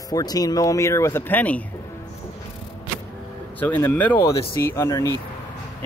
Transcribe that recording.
14 millimeter with a penny. So in the middle of the seat underneath.